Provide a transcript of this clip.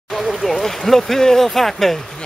Loop je heel vaak mee?